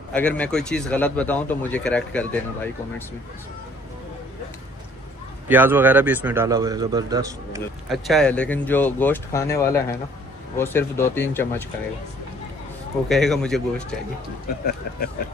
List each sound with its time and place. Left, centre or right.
0.1 s a man's voice: centre
5.5 s a man's voice: centre
13.1 s a man's voice: centre
14.6 s speech: left